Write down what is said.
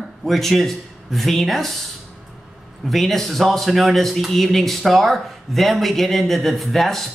which is Venus. Venus is also known as the evening star. Then we get into the